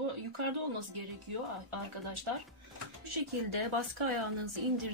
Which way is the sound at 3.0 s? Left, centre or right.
Right.